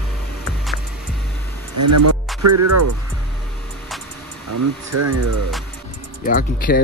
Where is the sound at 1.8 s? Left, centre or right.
Right.